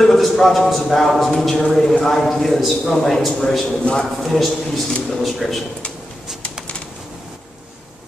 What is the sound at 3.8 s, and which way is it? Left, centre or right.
Speech, centre.